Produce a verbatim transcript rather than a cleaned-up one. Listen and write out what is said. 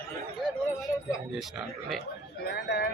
ఏం చేసిన అంటుండే.